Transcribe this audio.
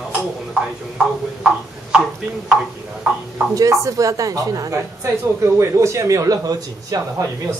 你觉得师傅要带你去哪里？来，在座各位，如果现在没有任何景象的话，也没有。